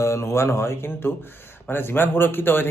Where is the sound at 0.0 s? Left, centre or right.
Left.